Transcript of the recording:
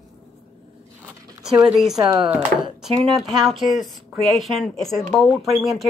Two of these tuna pouches, Kreation. It says bold premium